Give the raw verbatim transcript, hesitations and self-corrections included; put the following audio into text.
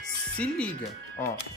Se liga, ó.